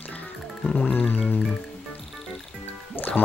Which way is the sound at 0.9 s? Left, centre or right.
Left.